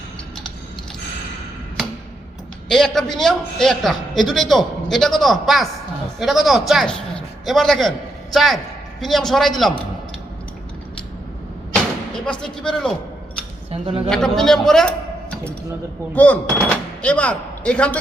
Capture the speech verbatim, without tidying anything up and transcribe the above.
এই একটা প্রিমিয়াম, এই একটা, এই দুটোই তো। এটা কত? পাঁচ। এটা কত? চার। এবার দেখেন চার, প্রিমিয়াম সরাই দিলাম। এই পাশ থেকে কি বেরোলো? একটা প্রিমিয়াম পরে কোন। এবার এখান থেকে।